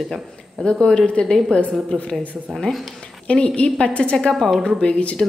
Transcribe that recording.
അതൊക്കെ ഓരോരുത്തരുടെയും personal preferences ആണ്. ഇനി ഈ പച്ചച്ചക്ക പൗഡർ ഉപയോഗിച്ചിട്ട്